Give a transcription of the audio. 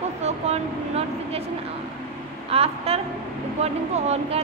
Show notification after recording को on कर।